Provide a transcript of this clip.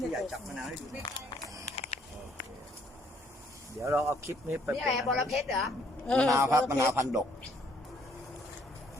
ผู้ใหญ่จับมะนาวให้ดูหน่อย โอเค เดี๋ยวเราเอาคลิปนี้ไป นี่อะไรบอระเพ็ดเหรอ มะนาวครับมะนาวพันดก